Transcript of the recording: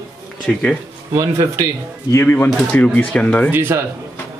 ठीक है। 150। ये भी 150 रुपीज़ के अंदर है। जी सर।